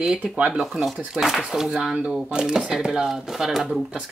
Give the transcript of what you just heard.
Vedete qua i block notes, quelli che sto usando quando mi serve per fare la brutta.